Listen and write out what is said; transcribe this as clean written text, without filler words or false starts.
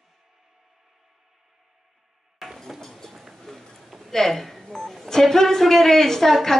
네, 제품 소개를 시작하.